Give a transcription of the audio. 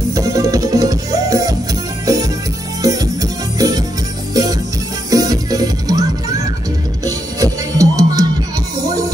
แต่งตัวมาแก่หุ่น